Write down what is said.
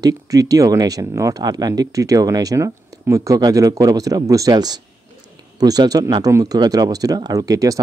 Treaty Organization, North Atlantic Treaty অৰ্গেনাইজেশ্যনৰ মুখ্য কাৰ্যালয় ক'ত অৱস্থিত? ব্ৰুচেলছ। ব্ৰুচেলছত নাটোৰ মুখ্য কাৰ্যালয় অৱস্থিত। আৰু কেতিয়া?